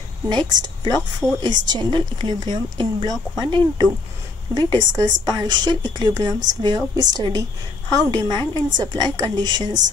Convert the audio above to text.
Next, block 4 is general equilibrium. In block 1 and 2, we discuss partial equilibriums where we study how demand and supply conditions